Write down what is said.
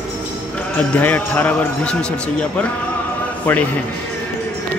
अध्याय 18 पर भीष्म सरसैया पर पड़े हैं।